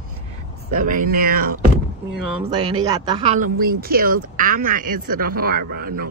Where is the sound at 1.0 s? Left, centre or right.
Right.